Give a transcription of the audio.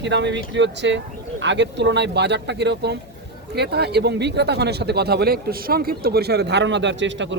কি দামে বিক্রি হচ্ছে, আগের তুলনায় বাজারটা কীরকম, ক্রেতা এবং বিক্রেতাগণের সাথে কথা বলে একটু সংক্ষিপ্ত পরিসরে ধারণা দেওয়ার চেষ্টা করব।